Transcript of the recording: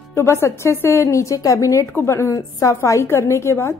तो बस अच्छे से नीचे कैबिनेट को सफाई करने के बाद।